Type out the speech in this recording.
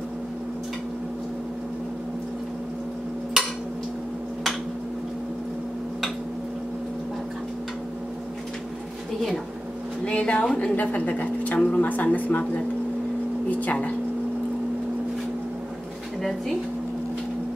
በቃ ይሄ ነው። ሌላውን እንደፈለጋችሁ ጨምሮ ማሳነስ ማብዛት ይቻላል። ስለዚህ።